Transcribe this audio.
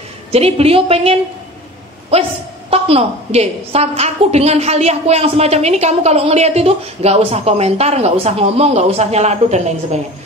Jadi beliau pengen wes tokno, nggih, aku dengan haliahku yang semacam ini, kamu kalau ngelihat itu nggak usah komentar, nggak usah ngomong, nggak usah nyelatu dan lain sebagainya.